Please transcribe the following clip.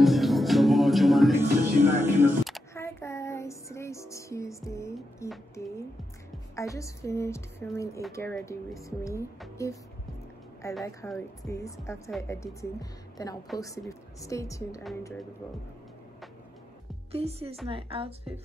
Hi guys, today is Tuesday, Eid day. I just finished filming a get ready with me. If I like how it is after I edit it, then I'll post it. Stay tuned and enjoy the vlog. This is my outfit.